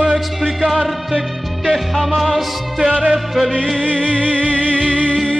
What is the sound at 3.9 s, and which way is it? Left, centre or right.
Music, left.